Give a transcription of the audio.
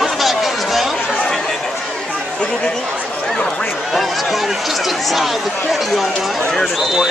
Quarterback goes down. Ball spotted just inside the 40-yard line.